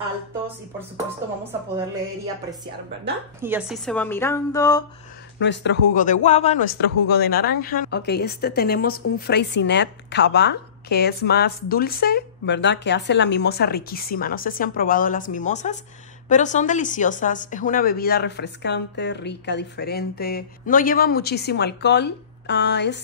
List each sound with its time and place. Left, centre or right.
3.3 s a woman's voice: centre
5.4 s speech: left
5.9 s speech: left